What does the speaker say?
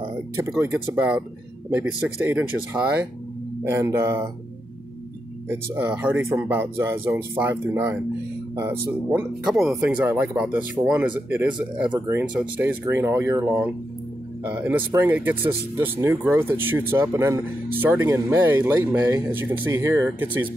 Typically gets about maybe 6 to 8 inches high, and it's hardy from about zones 5 through 9. So a couple of the things that I like about this, for one, is it is evergreen, so it stays green all year long. In the spring, it gets this new growth that shoots up, and then starting in May, late May, as you can see here, it gets these